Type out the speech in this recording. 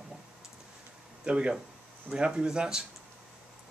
There we go. Are we happy with that?